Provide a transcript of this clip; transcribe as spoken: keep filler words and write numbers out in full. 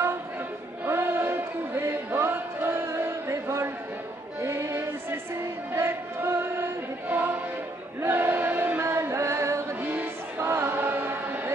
Retrouvez votre révolte et cessez d'être des proies. Le malheur disparaît.